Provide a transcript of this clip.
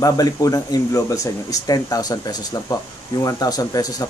Babalik po ng AIM Global sa inyo is 10,000 pesos lang po. Yung 1,000 pesos na